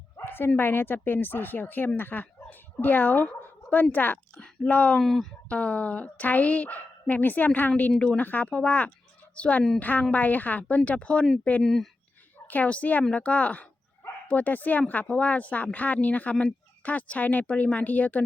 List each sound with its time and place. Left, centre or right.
0.2 s speech: left
4.9 s speech: centre
5.5 s speech: left
7.9 s speech: centre
8.2 s a woman's voice: left
11.6 s speech: centre
12.6 s speech: left